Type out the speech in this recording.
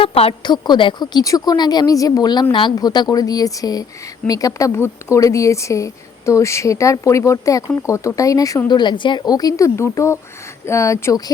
পার্থক্য দেখো, কিছুক্ষণ আগে আমি যে বললাম নাক ভোতা করে দিয়েছে, মেকআপটা ভূত করে দিয়েছে, তো সেটার পরিবর্তে এখন কতটাই না সুন্দর লাগছে। আর ও কিন্তু দুটো চোখে।